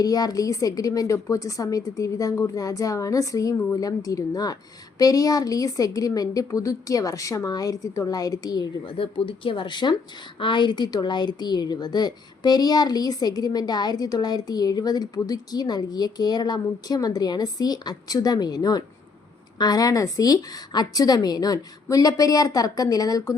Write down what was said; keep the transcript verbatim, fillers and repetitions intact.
Periyar lease agreement ഒപ്പുവെച്ച സമയത്ത് തിരുവിതാംകൂർ രാജാവാണ് ശ്രീമൂലം തിരുനാൾ. പെരിയാർ ലീസ് എഗ്രിമെന്റ് പുതുക്കിയ വർഷം ആയിരത്തി തൊള്ളായിരത്തി എഴുപത്. പുതുക്കിയ വർഷം ആയിരത്തി തൊള്ളായിരത്തി എഴുപത്. പെരിയാർ ലീസ് എഗ്രിമെന്റ് ആയിരത്തി തൊള്ളായിരത്തി എഴുപതിൽ പുതുക്കി നൽകിയ കേരള മുഖ്യമന്ത്രിയാണ് സി അച്യുതമേനോൻ. ആരാണ്? സി അച്യുതമേനോൻ. മുല്ലപ്പെരിയാർ തർക്കം നിലനിൽക്കുന്ന.